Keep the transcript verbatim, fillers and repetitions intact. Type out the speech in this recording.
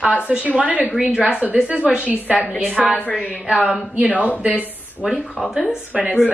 Uh, so she wanted a green dress, so this is what she sent me. It's it so has, pretty. Um, you know, this, what do you call this? When it's